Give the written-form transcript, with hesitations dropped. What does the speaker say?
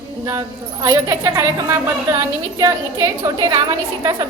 अयोध्याच्या कार्यक्रमाबद्दल निमित्त इथे छोटे राम आणि सीता.